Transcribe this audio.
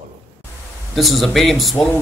This is a Boehm swallow.